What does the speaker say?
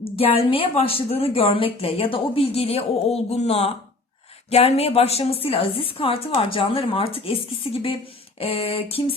gelmeye başladığını görmekle ya da o bilgeliğe, o olgunluğa gelmeye başlamasıyla Aziz kartı var canlarım. Artık eskisi gibi kimse